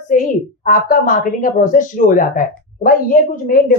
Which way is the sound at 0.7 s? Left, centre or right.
Left.